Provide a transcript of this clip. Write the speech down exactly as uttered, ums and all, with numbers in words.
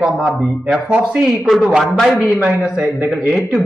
Comma b, f of c equal to one by b minus a integral a to.